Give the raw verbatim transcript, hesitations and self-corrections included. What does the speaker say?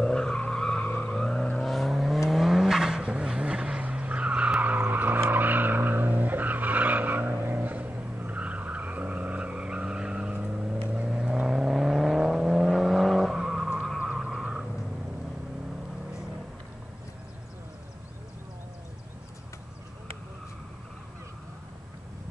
(no speech)